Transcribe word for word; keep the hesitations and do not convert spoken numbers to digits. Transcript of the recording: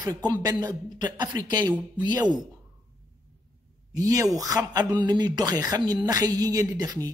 Comme benn te africain yi yeewu yeewu xam àdduna ni muy doxee, xam ni naxe yi ngeen di def nii.